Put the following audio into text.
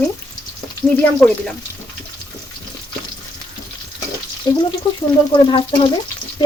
আমি মিডিয়াম করে দিলাম। এগুলোকে খুব সুন্দর করে ভাজতে হবে।